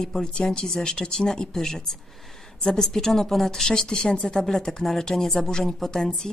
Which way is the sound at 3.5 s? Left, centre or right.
Centre.